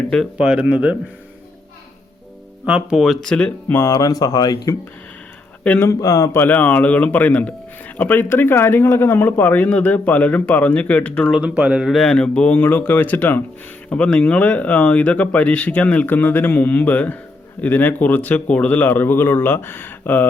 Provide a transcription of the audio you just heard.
പാരുന്നത് ആ പോച്ചിൽ മാറാൻ സഹായിക്കും എന്നും പല ആളുകളും പറയുന്നുണ്ട്. അപ്പോൾ ഇത്രയും കാര്യങ്ങളൊക്കെ നമ്മൾ പറയുന്നത് പലരും പറഞ്ഞു കേട്ടിട്ടുള്ളതും പലരുടെ അനുഭവങ്ങളും ഒക്കെ വെച്ചിട്ടാണ്. അപ്പോൾ നിങ്ങൾ ഇതൊക്കെ പരീക്ഷിക്കാൻ നിൽക്കുന്നതിന് മുമ്പ് ഇതിനെക്കുറിച്ച് കൂടുതൽ അറിവുകളുള്ള